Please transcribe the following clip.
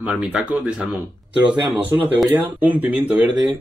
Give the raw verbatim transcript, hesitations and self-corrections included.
Marmitaco de salmón. Troceamos una cebolla, un pimiento verde.